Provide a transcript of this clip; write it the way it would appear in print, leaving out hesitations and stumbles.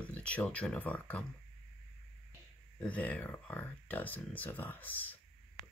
Of the children of Arkham. There are dozens of us.